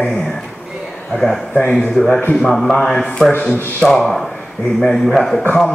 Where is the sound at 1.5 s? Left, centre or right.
Left.